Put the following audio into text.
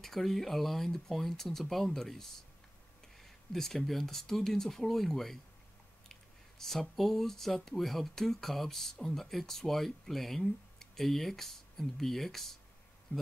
Vertically aligned points on the boundaries. This can be understood in the following way. Suppose that we have two curves on the xy plane, AX and BX.